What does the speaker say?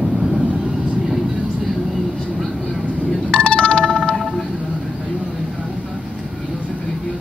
Sí, ahí tenemos un simulacro de reabastecimiento de Hércules del año 31 de Zaragoza y dos F-18.